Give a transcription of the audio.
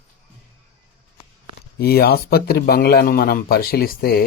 ఈ ఆసుపత్రి బంగ్లాను మనం పరిశీలిస్తే.